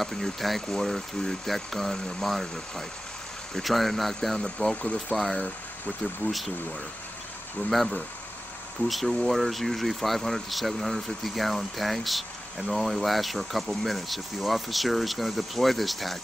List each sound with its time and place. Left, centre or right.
0.0 s speech: centre
6.2 s speech: left
8.8 s speech: centre